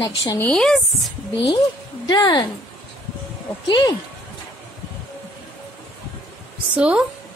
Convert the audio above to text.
Connection is being done. Okay. So